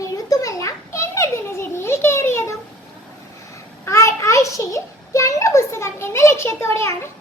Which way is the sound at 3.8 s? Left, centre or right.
Left.